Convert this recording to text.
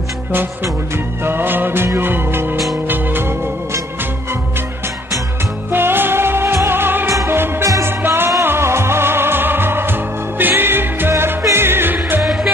Está solitario. ¿Por dónde estás? Dime, dime.